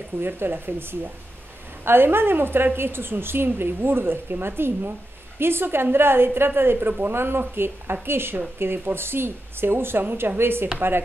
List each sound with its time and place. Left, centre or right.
0.4 s a woman's voice: right